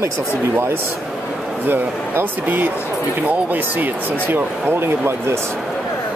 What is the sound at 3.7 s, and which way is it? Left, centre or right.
Speech, right.